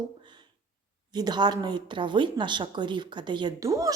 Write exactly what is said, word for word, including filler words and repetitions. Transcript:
Від гарної трави наша корівка дає дуже.